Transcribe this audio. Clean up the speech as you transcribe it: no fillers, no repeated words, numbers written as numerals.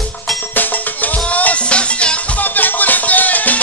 Oh, sister, come on back with it there.